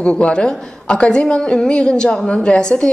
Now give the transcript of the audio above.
Hüquqları Akademiyanın ümumi yığıncağının rəyasət.